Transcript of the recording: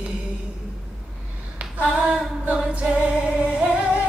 I'm gonna take.